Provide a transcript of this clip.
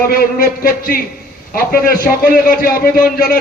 অনুরোধ করছি, আপনাদের সকলের কাছে আবেদন জানাচ্ছি।